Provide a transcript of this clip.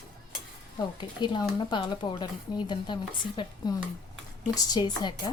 Okay, ఇలా ఉన్న పాల పౌడర్ ఇదంతా మిక్స్ చేశాక.